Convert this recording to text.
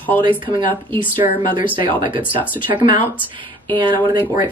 Holidays coming up, Easter, Mother's Day, all that good stuff. So check them out. And I want to thank Aurate